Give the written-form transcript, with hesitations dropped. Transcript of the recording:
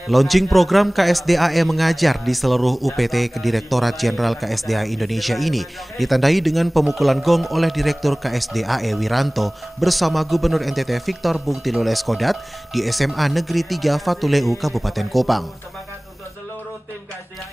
Launching program KSDAE Mengajar di seluruh UPT Direktorat Jenderal KSDAE Indonesia ini ditandai dengan pemukulan gong oleh Direktur KSDAE Wiranto bersama Gubernur NTT Victor Bungtilu Laiskodat di SMA Negeri 3 Fatuleu, Kabupaten Kupang.